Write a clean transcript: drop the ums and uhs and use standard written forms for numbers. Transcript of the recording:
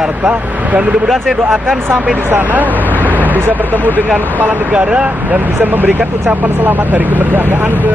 Jakarta. Dan mudah-mudahan saya doakan sampai di sana bisa bertemu dengan kepala negara dan bisa memberikan ucapan selamat hari kemerdekaan ke.